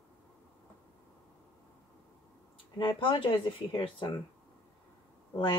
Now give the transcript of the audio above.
And I apologize if you hear some